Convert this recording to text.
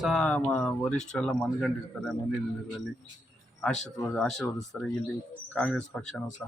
ಸಹ ವರಿಷ್ಠರೆಲ್ಲ ಮನ್ಗಂಡಿರ್ತಾರೆ. ಮುಂದಿನ ದಿನಗಳಲ್ಲಿ ಆಶೀರ್ವದಿಸ್ತಾರೆ. ಇಲ್ಲಿ ಕಾಂಗ್ರೆಸ್ ಪಕ್ಷನೂ ಸಹ.